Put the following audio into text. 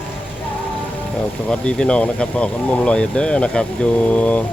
สวัสดีพี่น้องนะครับพอกันมุมลอยเด้อนะครับ อยู่